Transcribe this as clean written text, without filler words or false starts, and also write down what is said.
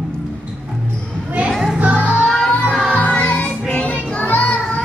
With sprinkles.